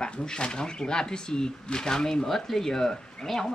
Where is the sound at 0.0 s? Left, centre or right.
Left.